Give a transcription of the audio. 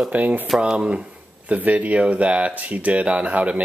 Clipping from the video that he did on how to